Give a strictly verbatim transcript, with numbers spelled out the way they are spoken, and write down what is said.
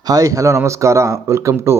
Hi, hello, ನಮಸ್ಕಾರ. Welcome to.